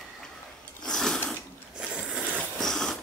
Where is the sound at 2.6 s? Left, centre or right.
Centre.